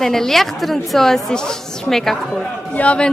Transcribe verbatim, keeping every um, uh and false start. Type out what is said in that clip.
Diesen Lichtern und so, es ist, es ist mega cool. Ja, wenn